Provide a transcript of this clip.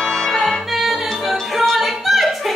When man is a chronic.